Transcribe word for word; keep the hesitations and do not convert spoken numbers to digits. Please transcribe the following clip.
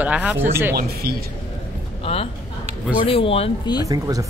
But I have to say, forty-one feet. Huh? Was, forty-one feet? I think it was a